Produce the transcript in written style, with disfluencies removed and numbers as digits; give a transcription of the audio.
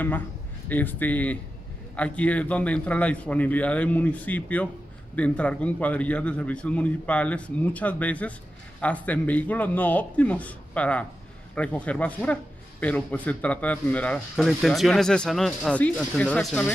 Aquí es donde entra la disponibilidad del municipio de entrar con cuadrillas de servicios municipales, muchas veces hasta en vehículos no óptimos para recoger basura, pero pues se trata de atender a la intención es esa, ¿no? Sí, exactamente.